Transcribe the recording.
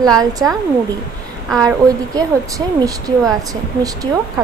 লাল চা, মুড়ি, আর ওইদিকে হচ্ছে মিষ্টিও আছে, মিষ্টিও।